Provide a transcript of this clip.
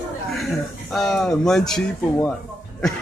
Am I cheap or what?